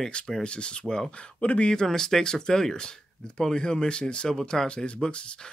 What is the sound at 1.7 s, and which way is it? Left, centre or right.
Speech, centre.